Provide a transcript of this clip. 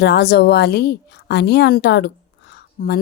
రాజవ్వాలి అని అంటాడు.